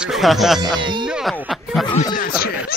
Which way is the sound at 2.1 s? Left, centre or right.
Left.